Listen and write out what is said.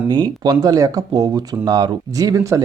పొందలేకపోవుచున్నారు, జీవించలేకపోతున్నారు.